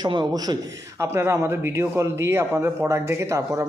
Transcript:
সময় অবশ্যই আপনারা আমাদের ভিডিও কল দিয়ে আপনাদের প্রোডাক্ট দেখে তারপর।